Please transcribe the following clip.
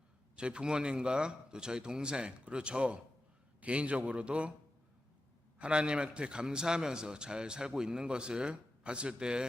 저희 부모님과 또 저희 동생 그리고 저 개인적으로도 하나님한테 감사하면서 잘 살고 있는 것을 봤을 때.